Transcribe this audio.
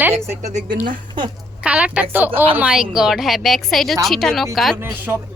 Back সাইডটা দেখবেন না? কালারটা তো ও মাই গড, হ্যাঁ, ব্যাক সাইডও ছিটানো কাজ। সব।